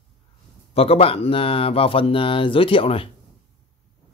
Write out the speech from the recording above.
Và các bạn vào phần giới thiệu này.